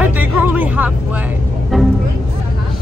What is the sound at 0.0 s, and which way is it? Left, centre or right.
Music, centre.